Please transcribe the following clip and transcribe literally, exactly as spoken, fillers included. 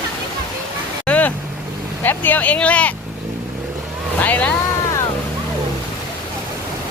เออ แป๊บเดียวเองแหละ ไปแล้ว